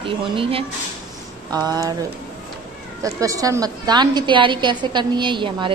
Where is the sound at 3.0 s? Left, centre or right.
Centre.